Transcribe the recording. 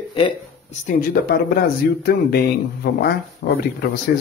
É estendida para o Brasil também. Vamos lá? Vou abrir aqui para vocês.